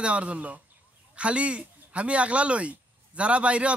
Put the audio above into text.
দেওয়ার জন্য। খালি আমি একলা লই, যারা বাইরে।